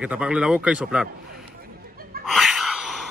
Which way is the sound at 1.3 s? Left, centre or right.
Right.